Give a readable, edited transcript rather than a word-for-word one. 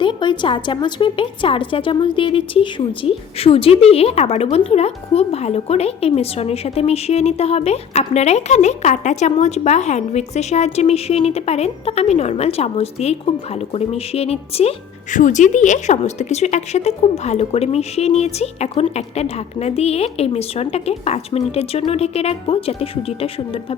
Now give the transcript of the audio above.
ওই চা চামচ মেপে 4 চা চামচ দিয়ে দিচ্ছি সুজি। সুজি দিয়ে আবারও বন্ধুরা খুব ভালো করে এই মিশ্রণের সাথে মিশিয়ে নিতে হবে। আপনারা এখানে কাঁটা চামচ বা হ্যান্ড উইক্সের সাহায্যে মিশিয়ে নিতে পারেন, তো আমি নর্মাল চামচ দিয়েই খুব ভালো করে মিশিয়ে নিচ্ছি। সুজি দিয়ে সমস্ত কিছু একসাথে খুব ভালো করে মিশিয়ে নিয়েছি। এখন একটা ঢাকনা দিয়ে এই মিশ্রণটাকে 5 মিনিটের জন্য ঢেকে রাখবো, যাতে সুজিটা সুন্দরভাবে